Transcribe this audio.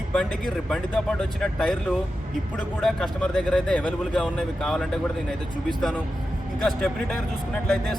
బండితో పాటు వచ్చిన టైర్లు ఇప్పుడు కూడా కస్టమర్ దగ్గర అయితే అవైలబుల్గా ఉన్నాయి. మీకు కావాలంటే కూడా నేనైతే చూపిస్తాను. ఇంకా స్టెప్నీ టైర్ చూసుకున్నట్లయితే.